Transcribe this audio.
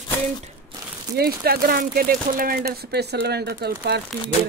Print. ये Instagram के देखो lavender, special lavender colour, party wear.